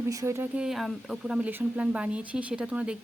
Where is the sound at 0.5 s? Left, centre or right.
Centre.